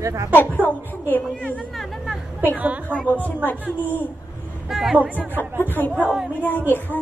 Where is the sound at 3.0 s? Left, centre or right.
Left.